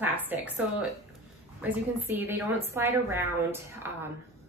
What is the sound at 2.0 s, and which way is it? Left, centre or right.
A woman's voice, centre.